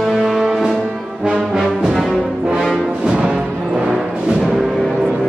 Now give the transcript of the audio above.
(no speech)